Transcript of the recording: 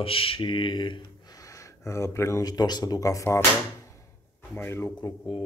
Și prelungitor să duc afară. Mai lucru cu.